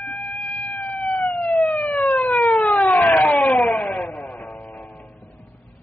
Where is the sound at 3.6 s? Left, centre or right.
Centre.